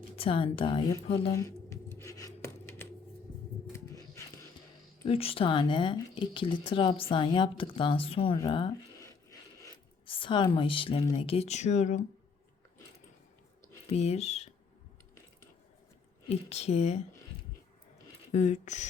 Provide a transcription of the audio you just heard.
Bir tane daha yapalım. 3 tane ikili trabzan yaptıktan sonra sarma işlemine geçiyorum. 1 2 3.